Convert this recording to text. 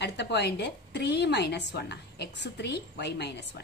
അടുത്ത point 3 -1, x 3 y -1.